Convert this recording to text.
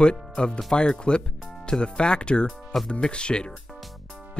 Of the fire clip to the factor of the mix shader.